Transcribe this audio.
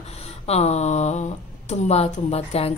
ತುಂಬ ತುಂಬ thanks.